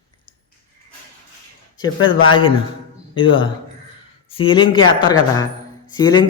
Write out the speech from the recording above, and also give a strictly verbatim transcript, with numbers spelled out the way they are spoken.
చెప్పేది బాగిన. ఇదిగో సీలింగ్కి వేస్తారు కదా, సీలింగ్.